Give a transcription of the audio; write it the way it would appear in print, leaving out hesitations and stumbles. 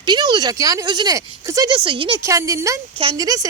Olacak yani özüne. Kısacası yine kendinden kendine.